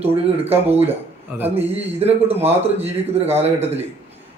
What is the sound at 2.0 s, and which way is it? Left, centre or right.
Speech, right.